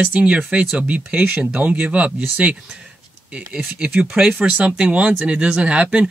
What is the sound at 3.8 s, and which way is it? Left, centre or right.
Speech, centre.